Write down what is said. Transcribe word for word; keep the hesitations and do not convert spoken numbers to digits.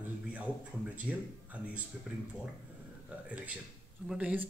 Will be out from the jail and he is preparing for uh, election. So, but he's.